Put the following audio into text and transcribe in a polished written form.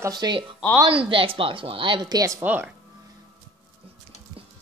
Ops 3 on the Xbox One. I have a PS4.